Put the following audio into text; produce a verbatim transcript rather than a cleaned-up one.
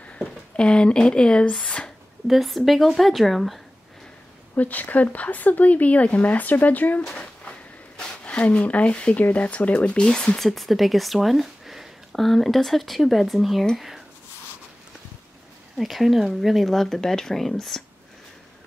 And it is this big old bedroom, which could possibly be like a master bedroom. I mean, I figured that's what it would be since it's the biggest one. Um, it does have two beds in here. I kinda really love the bed frames.